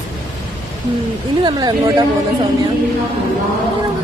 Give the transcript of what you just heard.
ഇനി നമ്മൾ എങ്ങോട്ടാ പോകുന്നത് സൗമ്യ?